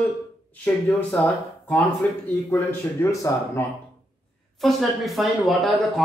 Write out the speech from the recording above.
Schedules are conflict equivalent schedules or not. First, let me find what are the